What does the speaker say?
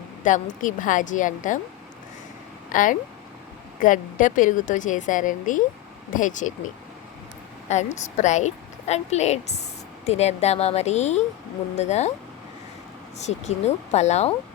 దమ్కి భాజీ అంటాం. అండ్ గడ్డ పెరుగుతో చేశారండి dahi chutney and Sprite and plates. తినేద్దామా మరి? ముందుగా చికెను పలావ్.